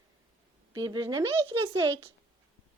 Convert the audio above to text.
Birbirine mi eklesek?